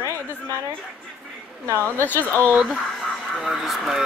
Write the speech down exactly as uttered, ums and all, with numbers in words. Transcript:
Right? It doesn't matter? No, that's just old. No, just my.